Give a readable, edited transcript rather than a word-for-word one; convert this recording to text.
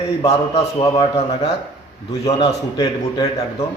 এই 12টা 12:15 নাগাদ দুজনা সুটেড বুটেড একদম।